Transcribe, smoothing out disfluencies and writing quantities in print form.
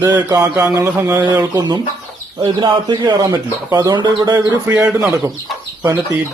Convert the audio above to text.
കാക്ക അങ്ങനെയുള്ള സംഗതികൾക്കൊന്നും ഇതിനകത്തേക്ക് കയറാൻ പറ്റില്ല. അപ്പൊ അതുകൊണ്ട് ഇവിടെ ഇവർ ഫ്രീ ആയിട്ട് നടക്കും. അപ്പൊ അതിന്റെ